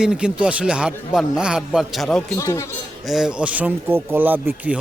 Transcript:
দিন কিন্তু আসলে হাটবার না, হাটবার ছাড়াও কিন্তু অসংখ্য কলা বিক্রি।